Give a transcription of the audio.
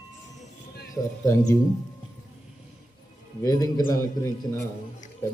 Sir, thank you. వేదికను అలంకరించిన.